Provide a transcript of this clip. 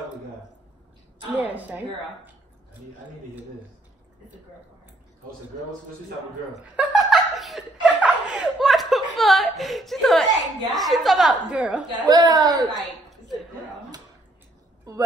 Type of guy? Yeah, Shay. Girl. I need to hear this. It's a girl for her. Oh, it's a girl? What's your type of girl? What the fuck? She talking about girl. Well, like, it's a girl.